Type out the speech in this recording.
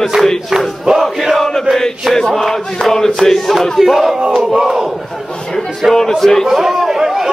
Teach us. Walking on the beaches, Marge is gonna teach us. Football. He's gonna teach us.